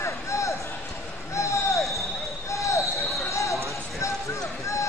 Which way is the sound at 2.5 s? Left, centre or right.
Left.